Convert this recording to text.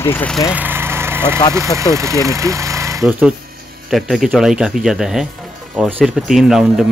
देख सकते हैं, और काफ़ी सख्त हो चुकी है मिट्टी। दोस्तों ट्रैक्टर की चौड़ाई काफ़ी ज़्यादा है और सिर्फ 3 राउंड।